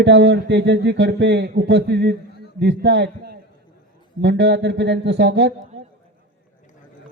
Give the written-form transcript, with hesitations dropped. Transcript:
पीठावर तेजसजी खडपे उपस्थित दिसत आहेत. मंडळातर्फे त्यांचं स्वागत.